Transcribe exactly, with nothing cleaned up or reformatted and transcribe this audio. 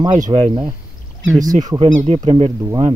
Mais velho, né? Uhum. E se chover no dia primeiro do ano,